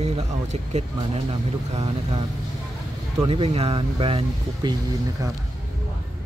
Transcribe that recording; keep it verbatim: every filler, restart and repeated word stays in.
เราเอาแจ็คเก็ตมาแนะนำให้ลูกค้านะครับ ตัวนี้เป็นงานแบรนด์กูปียีนนะครับ